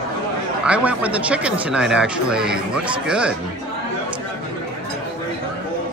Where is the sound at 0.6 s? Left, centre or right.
Centre.